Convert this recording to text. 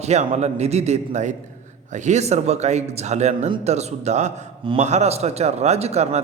हे आम्हाला निधी देत नाहीत. हे सर्व काही झाल्यानंतरसुद्धा महाराष्ट्राच्या राजकारणात.